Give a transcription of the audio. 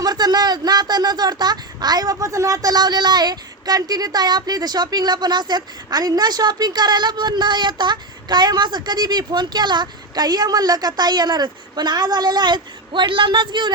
कस्टमरचं नातं न जोडता आई बापाचं नातं लावलेलं आहे. कंटिन्यू ताई आपली इथं शॉपिंगला पण असतात आणि न शॉपिंग करायला पण न येता कायम असं कधी बी फोन केला का ये म्हणलं का ताई येणारच. पण आज आलेले आहेत वडिलांनाच घेऊन.